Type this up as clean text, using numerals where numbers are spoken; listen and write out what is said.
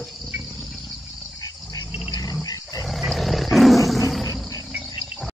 (no speech)